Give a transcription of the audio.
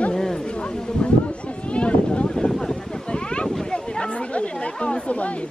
ね。ここしか好きなんだ。このそばに。